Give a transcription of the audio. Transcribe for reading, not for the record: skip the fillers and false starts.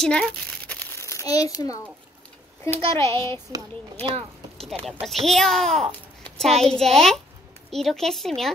시나요? ASMR. 금가루 ASMR이네요. 기다려보세요. 자, 이제 이렇게 했으면.